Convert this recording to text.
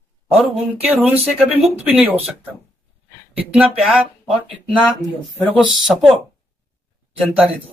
और उनके ऋण से कभी मुक्त भी नहीं हो सकता हूँ। इतना प्यार और इतना मेरे को सपोर्ट जनता ने दिया।